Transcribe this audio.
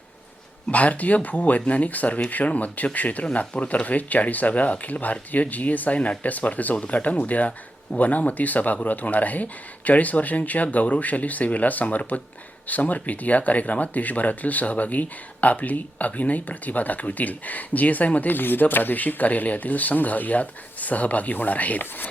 भारतीय भूवैज्ञानिक सर्वेक्षण मध्य क्षेत्र नागपूरतर्फे 40व्या अखिल भारतीय GSI नाट्यस्पर्धेचं उद्घाटन उद्या वनामती सभागृहात होणार आहे. 40 वर्षांच्या गौरवशाली सेवेला समर्पित या कार्यक्रमात देशभरातील सहभागी आपली अभिनय प्रतिभा दाखवितील. GSIमध्ये विविध प्रादेशिक कार्यालयातील संघ यात सहभागी होणार आहेत.